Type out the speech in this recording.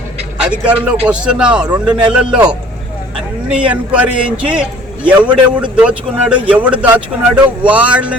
అధికారంలోకి వస్తున్నాం 2 నెలల్లో అన్ని ఎంక్వైరీ చేయించి ఎవడెవడు దోచుకున్నాడో ఎవడు దాచుకున్నాడో వాళ్ళని.